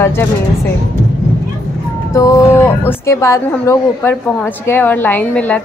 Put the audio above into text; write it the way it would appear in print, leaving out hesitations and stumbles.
ज़मीन से। तो उसके बाद हम लोग ऊपर पहुंच गए और लाइन में लग।